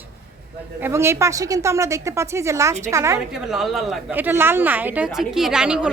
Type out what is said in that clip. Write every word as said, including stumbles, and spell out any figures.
এবং এই পাশে কিন্তু আমরা দেখতে পাচ্ছি যে লাস্ট কালার। লাল লাল লাগবে। এটা লাল না, এটা হচ্ছে কি রানী।